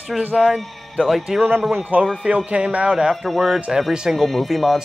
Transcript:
Design? Like, do you remember when Cloverfield came out afterwards? Every single movie monster